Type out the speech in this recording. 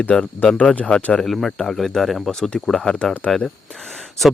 Dhanraj Achar eliminate ಆಗಲಿದ್ದಾರೆ ಎಂಬ ಸುದ್ದಿ ಕೂಡ ಹರಿದಾಡ್ತಾ ಇದೆ. ಸೊ.